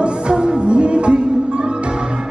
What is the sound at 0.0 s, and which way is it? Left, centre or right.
Music, right.